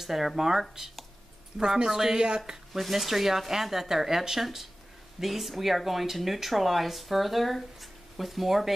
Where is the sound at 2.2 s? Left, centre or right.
Right.